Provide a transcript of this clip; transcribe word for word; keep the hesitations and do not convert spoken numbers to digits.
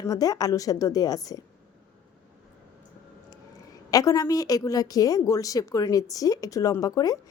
মধ্যে আলু সেদ্ধ দেওয়া আছে। এখন আমি এগুলাকে গোল শেপ করে নিচ্ছি, একটু লম্বা করে।